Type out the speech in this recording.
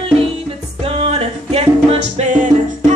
Believe it's gonna get much better.